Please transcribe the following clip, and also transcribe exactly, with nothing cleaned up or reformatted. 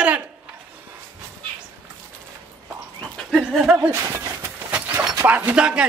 પાછું જા કે.